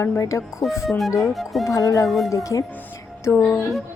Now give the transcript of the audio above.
বাড়িটা খুব সুন্দর, খুব ভালো লাগলো দেখে। তো।